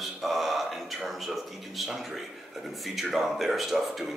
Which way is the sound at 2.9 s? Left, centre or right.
Centre.